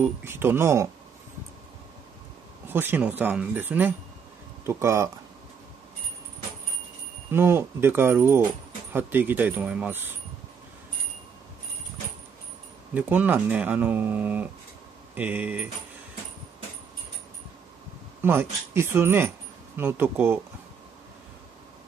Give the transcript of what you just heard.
人の星野さんですね、とかのデカールを貼っていきたいと思います。で、こんなんね、まあ、椅子ね、のとこ。